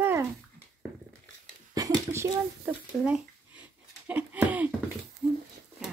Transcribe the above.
She wants to play.